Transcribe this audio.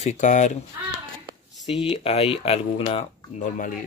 Verificar si hay alguna